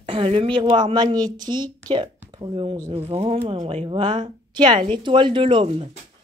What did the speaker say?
Le miroir magnétique pour le 11 novembre, on va y voir. Tiens, l'étoile de l'homme.